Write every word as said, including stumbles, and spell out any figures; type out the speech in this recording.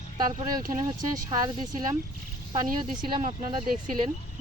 তারপরে ওইখানে হচ্ছে সার দিছিলাম, পানিও দিছিলাম, আপনারা দেখছিলেন।